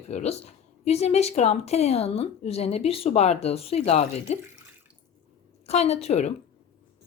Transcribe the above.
Yapıyoruz. 125 gram tereyağının üzerine bir su bardağı su ilave edip kaynatıyorum.